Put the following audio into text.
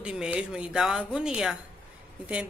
Mesmo e dá uma agonia, entendeu?